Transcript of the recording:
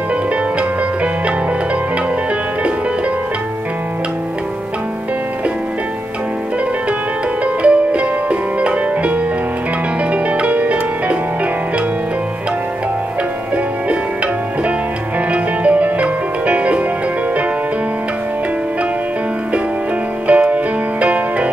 (no speech)